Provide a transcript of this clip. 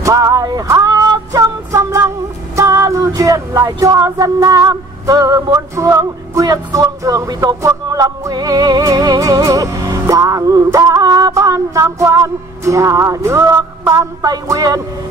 Bài hát chống xâm lăng ta lưu truyền lại cho dân Nam, từ muôn phương quyết xuống đường vì tổ quốc lâm nguy. Đảng đã ban Nam Quan, nhà nước ban Tây Nguyên.